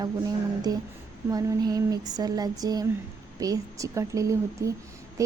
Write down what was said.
लागू नये म्हणते, म्हणून हे मिक्सरला जे पेस्ट चिकटलेली होती ते.